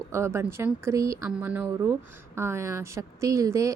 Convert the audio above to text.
ಬನಶಂಕರಿ ಅಮ್ಮನವರು ಶಕ್ತಿ ಇಲ್ಲದೆ.